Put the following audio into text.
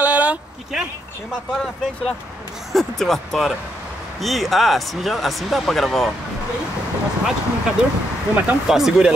Galera. O que que é? Tem uma tora na frente lá. Tem uma tora. Ih, ah, assim dá pra gravar, ó. E aí? Nosso rádio comunicador. Vou matar um Tá, segura.